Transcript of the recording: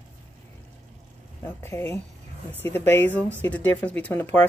Okay, you see the basil? See the difference between the